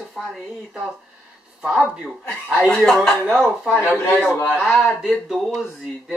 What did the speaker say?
Falei e tal. Fábio? Aí eu, não, Fábio, Gabriel. Ah, D12.